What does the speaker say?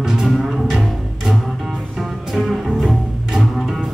(no speech)